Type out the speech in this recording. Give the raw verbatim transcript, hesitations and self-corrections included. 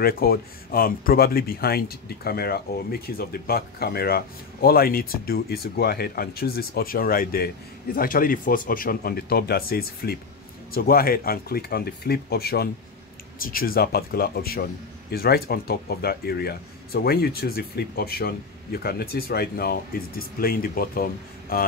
Record um, probably behind the camera or make use of the back camera. All I need to do is to go ahead and choose this option right there. It's actually the first option on the top that says flip. So go ahead and click on the flip option to choose that particular option. It's right on top of that area. So when you choose the flip option, you can notice right now it's displaying the bottom. And